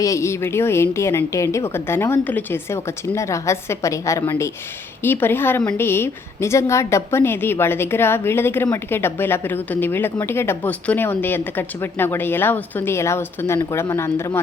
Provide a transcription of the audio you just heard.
ఈ వీడియో ఏంటి అని అంటే అండి, ఒక ధనవంతులు చేసే ఒక చిన్న రహస్య పరిహారం అండి. ఈ పరిహారం అండి, నిజంగా డబ్బు అనేది వాళ్ళ దగ్గర వీళ్ళ దగ్గర మటుకే డబ్బు ఎలా పెరుగుతుంది, వీళ్ళకి మటుకే డబ్బు వస్తూనే ఉంది, ఎంత ఖర్చు పెట్టినా కూడా ఎలా వస్తుంది ఎలా వస్తుంది అని కూడా మన అందరము.